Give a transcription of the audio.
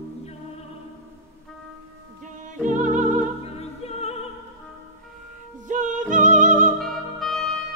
Ja, ja, ja, ja, ja, ja.